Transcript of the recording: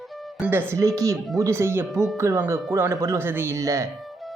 அந்த சிலைக்கு பூஜை செய்ய பூக்கள் வாங்க கூட அவனோட பொருள் வசதி இல்லை.